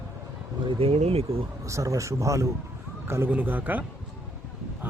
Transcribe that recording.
మరి దేవుడు మీకు సర్వ శుభాలు కలుగునుగాక.